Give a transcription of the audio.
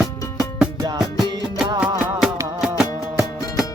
জানি না।